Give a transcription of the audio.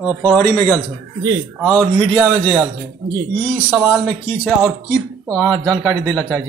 प्रहरीमे गेल छै जी और मीडियामे जे आयल छै जी, ई सवालमे की छै और की अहाँ जानकारी दै लए चाहै छी?